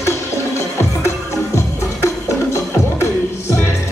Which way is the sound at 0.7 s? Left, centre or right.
Left.